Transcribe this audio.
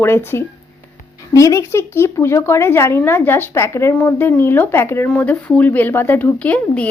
করেছি। দিয়ে দেখছি কি পুজো করে জানি না, জাস্ট প্যাকেটের মধ্যে নিল, প্যাকেটের মধ্যে ফুল বেলপাতা ঢুকিয়ে দিয়ে।